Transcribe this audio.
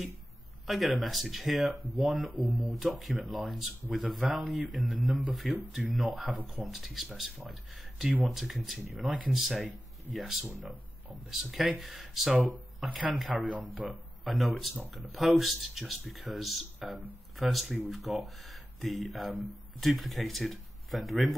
I get a message here, one or more document lines with a value in the number field do not have a quantity specified. Do you want to continue? And I can say yes or no on this, okay? So I can carry on, but I know it's not going to post just because firstly we've got the duplicated vendor invoice.